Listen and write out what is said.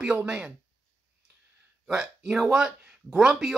Old man. But you know what? Grumpy